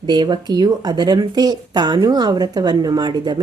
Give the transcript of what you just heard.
ದೇವಕಿಯು ಅದರಂತೆ ತಾನೂ ಆ ವ್ರತವನ್ನು ಮಾಡಿದ.